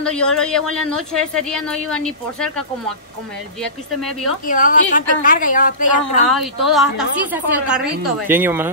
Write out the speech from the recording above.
Cuando yo lo llevo en la noche, ese día no iba ni por cerca como el día que usted me vio. Llevaba bastante carga, llevaba pega. Ajá, y todo, hasta así se hacía el carrito, ve. ¿Quién iba más?